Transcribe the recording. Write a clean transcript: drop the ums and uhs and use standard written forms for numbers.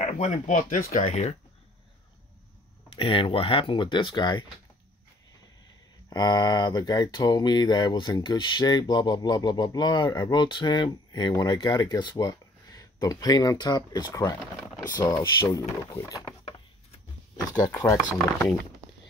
I went and bought this guy here. And what happened with this guy, the guy told me that it was in good shape, blah, blah, blah, blah, blah, blah. I wrote to him, and when I got it, guess what? The paint on top is cracked. So I'll show you real quick. It's got cracks on the paint.